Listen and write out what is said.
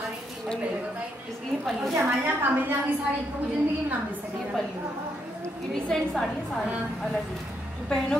और ये देखो इसकी ये पल्लू, हमारे यहाँ कहाँ मिल जाएंगी साड़ी, तो जिंदगी में ना मिल सके। ये पल्लू, ये डिसेंट साड़ी है सारी, अलग ही तो पहनो।